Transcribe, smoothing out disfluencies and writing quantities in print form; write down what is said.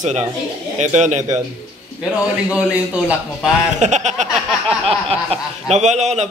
Ano? Ito yun, ito yun. Pero huling-huli yung tulak mo, par. Nabala ko na.